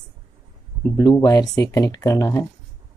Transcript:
Blue wire से connect करना है।